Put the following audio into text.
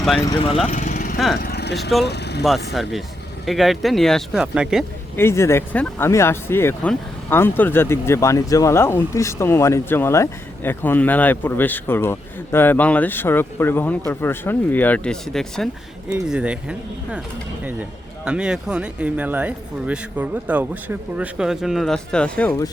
বাণিজ্য মেলা, হ্যাঁ, stall bus service এই গাড়িতে নিয়ে আসবে আপনাকে। এই যে দেখছেন, আমি আসছি এখন আন্তর্জাতিক যে বাণিজ্য মেলা, 29তম বাণিজ্য মেলায় এখন মেলায় প্রবেশ করব। বাংলাদেশ সড়ক পরিবহন কর্পোরেশন বিআরটিসি দেখছেন, এই যে দেখেন, হ্যাঁ, এই যে আমি এখন এই মেলায় প্রবেশ করব। তা অবশ্যই প্রবেশ করার জন্য রাস্তা আছে অবশ্যই।